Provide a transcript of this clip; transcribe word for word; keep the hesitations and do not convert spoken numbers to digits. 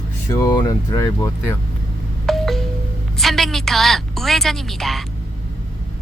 시원한 드라이브 어때요? 삼백 미터 앞 우회전입니다.